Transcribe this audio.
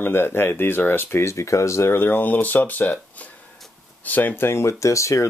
That, hey, these are SPs because they're their own little subset. Same thing with this here.